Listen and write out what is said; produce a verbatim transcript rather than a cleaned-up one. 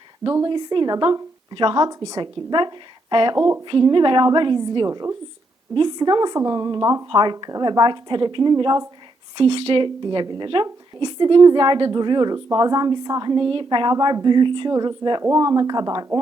Dolayısıyla da rahat bir şekilde e, o filmi beraber izliyoruz. Bir sinema salonundan farkı ve belki terapinin biraz sihri diyebilirim. İstediğimiz yerde duruyoruz. Bazen bir sahneyi beraber büyütüyoruz ve o ana kadar, o